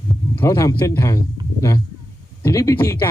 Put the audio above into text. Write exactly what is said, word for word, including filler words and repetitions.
เขาทำเส้นทางนะ ทีนี้วิธีการ